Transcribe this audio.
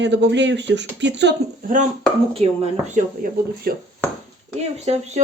Я додаю всю. 500 грам муки у мене. Все, я буду все. І все, все.